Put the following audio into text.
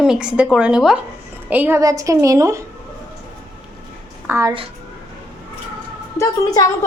মিক্সিতে করে নেব। এইভাবে আজকে মেনু। আর যাও তুমি চান।